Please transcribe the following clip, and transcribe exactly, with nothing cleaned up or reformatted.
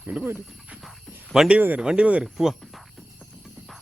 ഇങ്ങോട്ട് പോര്. വണ്ടി കയറി, വണ്ടി കയറി പോവാ.